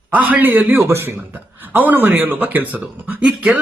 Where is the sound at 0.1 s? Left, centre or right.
Right.